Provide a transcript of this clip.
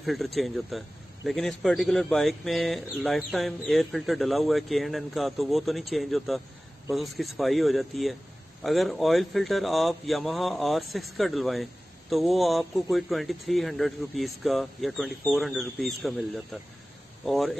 Filter change होता है। लेकिन इस पर्टिकुलर बाइक में life time air filter डला हुआ है K&N का, तो वो तो नहीं चेंज होता, बस उसकी सफाई हो जाती है। अगर ऑयल फिल्टर आप यामाहा R6 का डलवाएं तो वो आपको कोई 2300 रुपीज़ का या 2400 रुपीज़ का मिल जाता है। और।